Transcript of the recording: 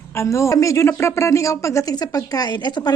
Ano, medyo naprapraning ako pagdating sa pagkain. Ito pa.